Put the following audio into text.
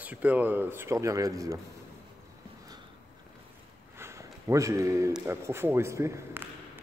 Super, super bien réalisé. Moi, j'ai un profond respect.